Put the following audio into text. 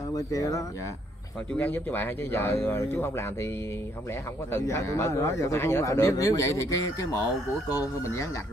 Bên kia đó. Dạ. Thôi chú gắng giúp cho bạn chứ giờ chú không làm thì không lẽ không có từng Dạ, tôi nói đó, giờ tôi không làm được. Nếu vậy thì cái mộ của cô mình dán gạch.